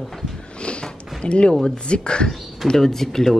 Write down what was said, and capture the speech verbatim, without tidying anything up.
Лёдзик, лёдзик, лёдзик.